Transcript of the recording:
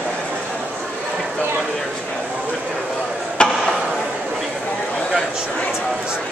Picked up under there and lifted her up. What are you gonna do? You've got insurance, obviously.